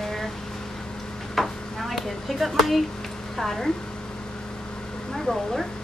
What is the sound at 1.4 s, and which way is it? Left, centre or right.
Stir, centre.